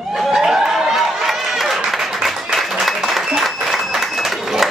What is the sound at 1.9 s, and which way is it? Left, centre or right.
Applause, centre.